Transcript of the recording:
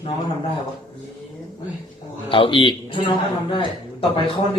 น้องก็ทำได้วะ เอาอีก ถ้าน้องก็ทำได้ ต่อไปข้อ